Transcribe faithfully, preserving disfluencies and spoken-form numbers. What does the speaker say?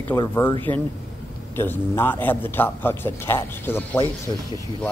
Particular version does not have the top pucks attached to the plate, so it's just utilizing.